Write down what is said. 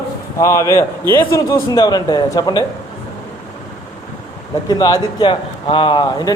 యేసును చూసింది ఎవరంటే చెప్పండి? లక్కింద ఆదిత్య ఏంటంటే.